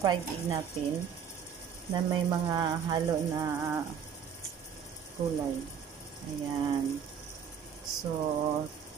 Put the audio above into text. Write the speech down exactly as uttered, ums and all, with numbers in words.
Fried egg natin na may mga halo na gulay. Ayan. So,